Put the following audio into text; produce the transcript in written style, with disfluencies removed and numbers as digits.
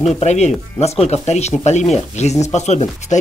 Ну и проверю, насколько вторичный полимер жизнеспособен.